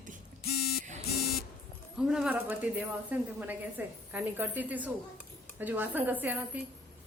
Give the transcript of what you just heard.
હમણાં મારા પતિ દેવ આવશે ને તે મને કહેશે, કાની કરતી હતી શું, હજુ વાસણ ઘસ્યા નથી.